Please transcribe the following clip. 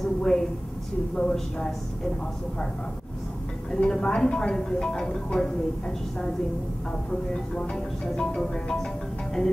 A way to lower stress and also heart problems. And then the body part of it, I would coordinate exercising programs, walking exercising programs, and then